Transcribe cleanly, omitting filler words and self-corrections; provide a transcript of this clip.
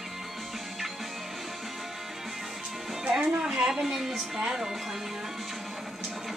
Better not happen in this battle coming up.